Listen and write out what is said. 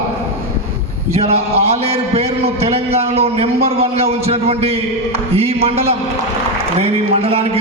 ఇలా ఆలేరు పేరును తెలంగాణలో నెంబర్ 1గా ఉంచినటువంటి ఈ మండలం, నేను ఈ మండలానికి